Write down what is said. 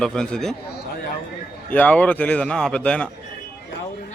Friends, ఇది ఎవరో తెలియదన్న ఆ పెద్ద ఆయన.